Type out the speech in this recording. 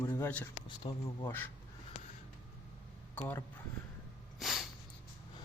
Добрий вечір, поставив ваш карп.